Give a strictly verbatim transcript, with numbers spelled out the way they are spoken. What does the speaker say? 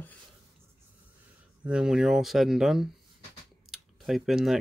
And then when you're all said and done, type in that.